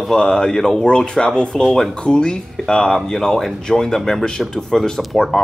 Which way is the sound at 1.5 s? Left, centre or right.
Centre.